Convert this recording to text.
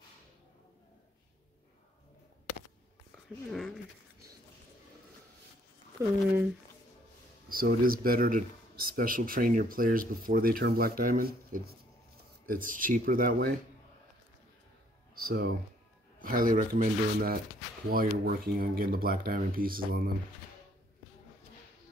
Come on. Boom. So it is better to special train your players before they turn Black Diamond. It's cheaper that way. So highly recommend doing that while you're working on getting the Black Diamond pieces on them.